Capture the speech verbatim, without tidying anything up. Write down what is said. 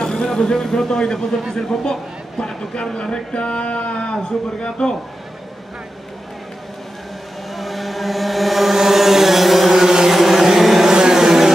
Primera posición el piloto Ildefonso Ortiz el Bombo para tocar la recta Super Gato.